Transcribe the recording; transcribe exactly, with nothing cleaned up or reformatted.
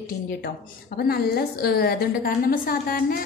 കിട്ടിയിട്ടുണ്ട് കേട്ടോ. അപ്പോൾ നല്ല ഇതുണ്ട്. കാരണം നമ്മൾ സാധാരണ.